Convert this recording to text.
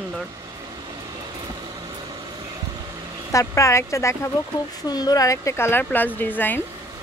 সুন্দর। তারপর আরেকটা দেখাবো, খুব সুন্দর আরেকটা colour plus design.